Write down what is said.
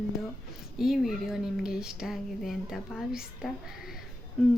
ಈ ವಿಡಿಯೋ ನಿಮಗೆ ಇಷ್ಟ ಆಗಿದೆ ಅಂತ ಭಾವಿಸ್ತಾ.